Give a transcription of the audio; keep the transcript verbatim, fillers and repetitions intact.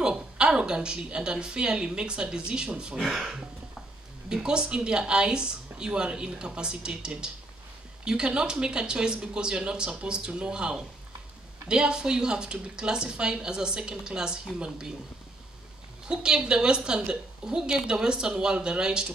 Europe arrogantly and unfairly makes a decision for you because in their eyes you are incapacitated. You cannot make a choice because you are not supposed to know how. Therefore, you have to be classified as a second class human being. Who gave the Western, who gave the Western world the right to